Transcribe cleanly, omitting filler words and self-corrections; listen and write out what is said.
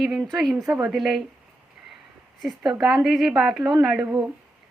జీవించు, హింస వదిలేయి. సిక్స్త్, గాంధీజీ బాటలో నడువు.